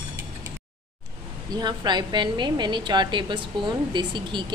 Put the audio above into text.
यहाँ fry pan में मैंने 4 टेबलस्पून देसी घी के।